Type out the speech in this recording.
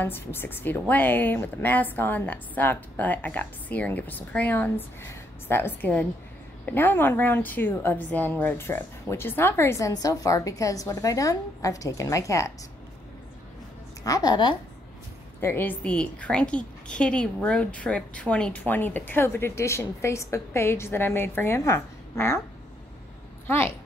From 6 feet away with a mask on. That sucked, but I got to see her and give her some crayons, so that was good. But now I'm on round two of Zen Road Trip, which is not very Zen so far because what have I done? I've taken my cat. Hi, Bubba. There is the Cranky Kitty Road Trip 2020, the COVID edition Facebook page that I made for him, huh? Meow. Hi.